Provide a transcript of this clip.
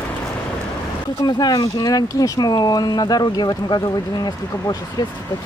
Насколько мы знаем, на Кинешму на дороге в этом году выделено несколько больше средств.